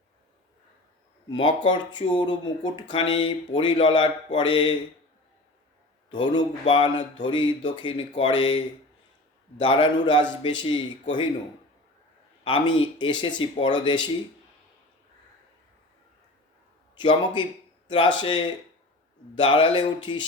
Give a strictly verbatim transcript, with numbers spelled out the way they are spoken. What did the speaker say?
মকরচূড় মুকুটখানি পরি ললাট পরে, ধনুক বাণ ধরি দক্ষিণ করে, দাঁড়ানু রাজবেশী কহিনু, আমি এসেছি পরদেশী। চমকি ত্রাসে দাঁড়ালে উঠি।